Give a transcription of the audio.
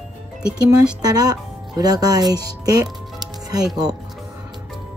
できましたら裏返して最後。